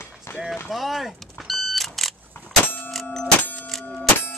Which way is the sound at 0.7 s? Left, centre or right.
Centre.